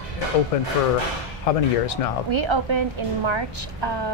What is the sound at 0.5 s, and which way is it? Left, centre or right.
Speech, left.